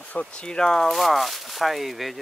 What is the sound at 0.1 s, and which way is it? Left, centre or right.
Speech, left.